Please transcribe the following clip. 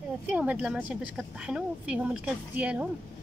فيهم هاد la machine باش كطحنوا، فيهم الكاس ديالهم.